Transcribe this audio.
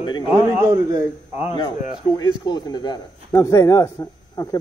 They didn't go. They didn't go today. Honestly, no, school is closed in Nevada. No, I'm saying us. I don't care.